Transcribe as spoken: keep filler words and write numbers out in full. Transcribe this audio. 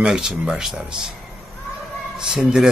İçin başlarız. Sindire.